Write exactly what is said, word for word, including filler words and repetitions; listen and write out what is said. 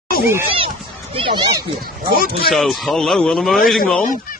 Goed. Zo, hallo, wat een beweging, man.